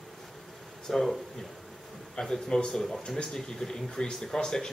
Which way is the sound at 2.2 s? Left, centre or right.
Left.